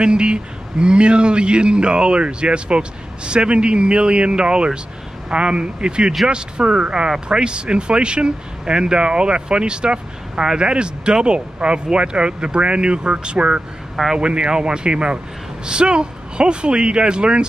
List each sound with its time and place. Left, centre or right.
0.0 s speech: right